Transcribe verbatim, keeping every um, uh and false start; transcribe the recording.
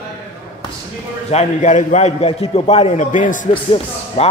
Johnny, you gotta right. You gotta keep your body in a bend, slip, dip. Right.